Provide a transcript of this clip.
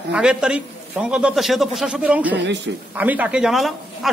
আগের তারিখ শঙ্কর দত্ত সে তো প্রশাসকের অংশ, আমি তাকে জানালাম। আর